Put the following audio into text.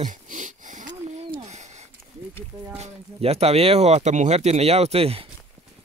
Ya está viejo, hasta mujer tiene ya usted.